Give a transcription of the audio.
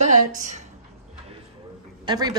But every